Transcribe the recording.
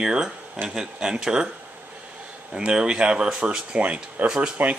Here and hit enter, and there we have our first point. Our first point.